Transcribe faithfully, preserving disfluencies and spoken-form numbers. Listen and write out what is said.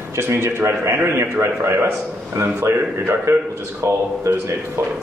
Just means you have to write it for Android and you have to write it for iOS, and then Flutter, your Dart code, will just call those native plugins.